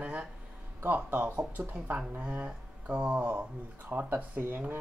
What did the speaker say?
นะฮะ ก็ต่อครบชุดให้ฟังนะฮะ ก็มีคอร์สตัดเสียงนะ